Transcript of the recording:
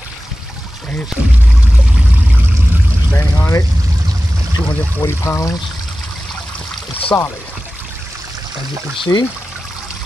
Right here. Standing on it, 240 pounds. It's solid. As you can see.